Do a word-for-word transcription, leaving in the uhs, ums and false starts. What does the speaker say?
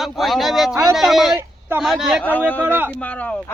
કોઈને વેચવી નહીં. અરે તમારે તમારે જે કરવું એ કરો. મારો.